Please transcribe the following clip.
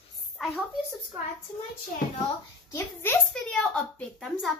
I hope you subscribe to my channel. Give this video a big thumbs up.